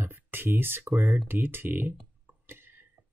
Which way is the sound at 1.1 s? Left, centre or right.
Right.